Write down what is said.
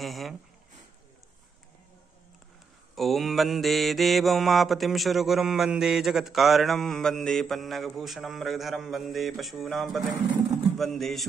हैं। ओम वंदे देवमापतिं सुरगुरुं वंदे जगत्कारणं वंदे पन्नगभूषणं मृगधरं वंदे पशूनां पतिं वंदे।